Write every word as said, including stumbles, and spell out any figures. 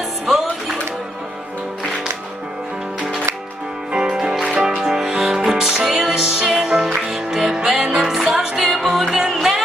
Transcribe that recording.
Свої. Училище, тебе нам завжди буде не.